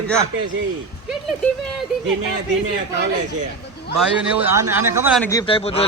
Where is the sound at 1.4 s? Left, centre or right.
Centre.